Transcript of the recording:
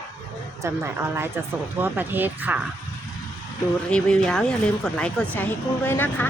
จำหน่ายออนไลน์จะส่งทั่วประเทศค่ะ ดูรีวิวแล้วอย่าลืมกดไลค์กดแชร์ให้กุ้งด้วยนะคะ